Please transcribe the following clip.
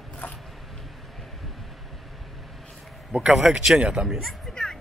Bo kawałek cienia tam jest.